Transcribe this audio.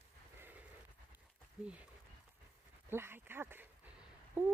นี่ หลายคัก อุ